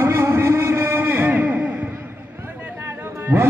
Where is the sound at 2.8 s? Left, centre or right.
Right.